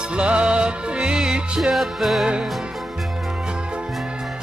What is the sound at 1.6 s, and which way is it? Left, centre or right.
Music, centre.